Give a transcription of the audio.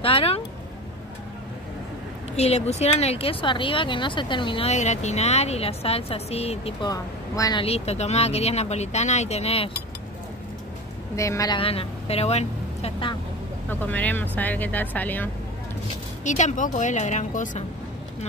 Y le pusieron el queso arriba que no se terminó de gratinar y la salsa así, tipo, bueno, listo, tomá, querías napolitana y tenés de mala gana. Pero bueno, ya está, lo comeremos a ver qué tal salió. Y tampoco es la gran cosa.